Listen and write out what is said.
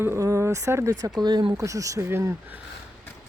Сердиться, коли я йому кажу, що він.